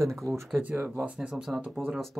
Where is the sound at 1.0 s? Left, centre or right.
Centre.